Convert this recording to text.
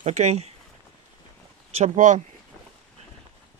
Okay. Chop on.